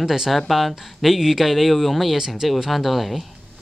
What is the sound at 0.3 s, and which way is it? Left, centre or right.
Speech, centre.